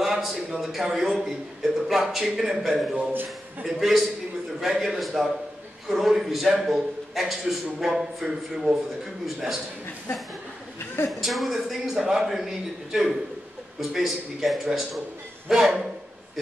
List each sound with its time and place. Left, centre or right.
0.0 s a man's voice: centre
3.1 s a man's voice: right
3.6 s a man's voice: centre
11.1 s a man's voice: centre